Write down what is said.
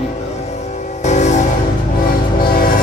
Though.